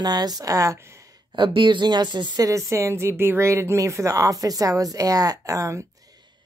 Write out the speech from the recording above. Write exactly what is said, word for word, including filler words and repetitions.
Us, uh, abusing us as citizens. He berated me for the office I was at. Um,